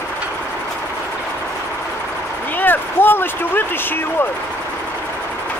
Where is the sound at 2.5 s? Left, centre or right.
Left.